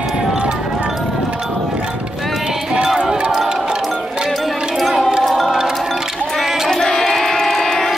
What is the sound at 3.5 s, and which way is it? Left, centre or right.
Music, centre.